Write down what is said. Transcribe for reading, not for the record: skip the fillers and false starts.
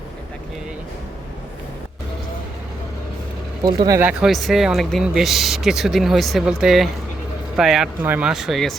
এটাকে পল্টনে রাখা হয়েছে অনেকদিন, বেশ কিছুদিন হয়েছে বলতে প্রায় 8-9 মাস হয়ে গেছে।